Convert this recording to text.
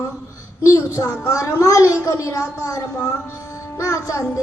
నీవు సాకారమా లేక నిరాకారమా? నా సందేహం.